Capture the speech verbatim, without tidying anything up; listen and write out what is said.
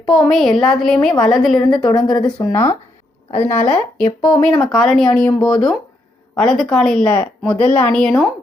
எப்போவுமே எல்லாத்துலேயுமே வலதிலிருந்து தொடங்குறது சுன்னா. அதனால எப்போவுமே நம்ம காலணி அணியும் போதும் வலது காலில் முதல்ல அணியணும்.